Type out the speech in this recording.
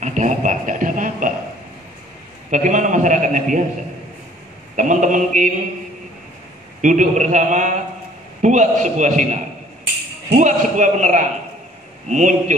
Ada apa? Tidak ada apa-apa. Bagaimana masyarakatnya biasa? Teman-teman Kim duduk bersama, buat sebuah sinar, buat sebuah penerang, muncul.